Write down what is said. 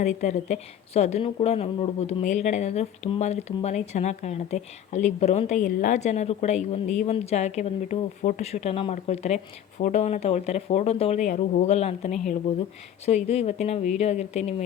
ಹರಿತಾ ಇರುತ್ತೆ. ಸೊ ಅದನ್ನು ಕೂಡ ನಾವು ನೋಡ್ಬೋದು. ಮೇಲ್ಗಡೆ ಏನಾದರೂ ತುಂಬ ಅಂದರೆ ತುಂಬಾ ಚೆನ್ನಾಗಿ ಕಾಣುತ್ತೆ. ಅಲ್ಲಿಗೆ ಬರುವಂಥ ಎಲ್ಲ ಜನರು ಕೂಡ ಈ ಒಂದು ಜಾಗಕ್ಕೆ ಬಂದುಬಿಟ್ಟು ಫೋಟೋಶೂಟನ್ನು ಮಾಡ್ಕೊಳ್ತಾರೆ, ಫೋಟೋವನ್ನು ತಗೊಳ್ತಾರೆ. ಫೋಟೋ ತಗೊಳ್ಳದೆ ಯಾರೂ ಹೋಗಲ್ಲ ಅಂತಲೇ ಹೇಳ್ಬೋದು. ಸೊ ಇದು ಇವತ್ತಿನ ವೀಡಿಯೋ ಆಗಿರುತ್ತೆ. ನಿಮ್ಮ.